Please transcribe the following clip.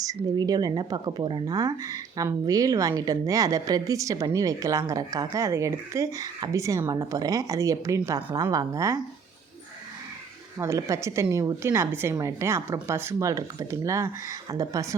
இந்த வீடியோவில் என்ன பார்க்க போகிறோன்னா, நம்ம வேல் வாங்கிட்டு வந்து அதை பிரதிஷ்டை பண்ணி வைக்கலாங்கிறக்காக அதை எடுத்து அபிஷேகம் பண்ண போகிறேன். அது எப்படின்னு பார்க்கலாம் வாங்க. முதல்ல பச்சை தண்ணி ஊற்றி நான் அபிஷேகம் பண்ணிட்டேன். அப்புறம் பசும்பால் இருக்குது பார்த்தீங்களா, அந்த.